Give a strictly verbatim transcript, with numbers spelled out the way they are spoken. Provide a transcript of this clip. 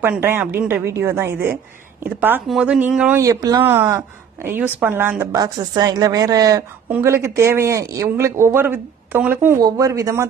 பண்ணுறேன் அப்படின்ற வீடியோ தான் இது. இது பார்க்கும்போது நீங்களும் எப்படிலாம் யூஸ் பண்ணலாம் அந்த பாக்ஸஸை, இல்லை வேறு உங்களுக்கு தேவையை, உங்களுக்கு ஒவ்வொரு விதவங்களுக்கும் ஒவ்வொரு விதமாக.